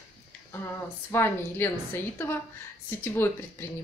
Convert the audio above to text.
С вами Елена Саитова, сетевой предприниматель.